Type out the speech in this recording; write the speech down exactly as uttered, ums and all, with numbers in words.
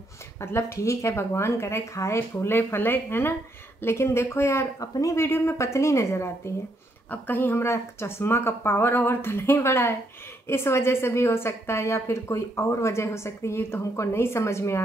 मतलब ठीक है, भगवान करे खाए फूले फले, है ना, लेकिन देखो यार अपनी वीडियो में पतली नज़र आती है। अब कहीं हमारा चश्मा का पावर ओवर तो नहीं बढ़ा है, इस वजह से भी हो सकता है, या फिर कोई और वजह हो सकती है, ये तो हमको नहीं समझ में आ।